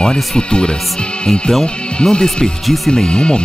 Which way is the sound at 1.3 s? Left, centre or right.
Centre.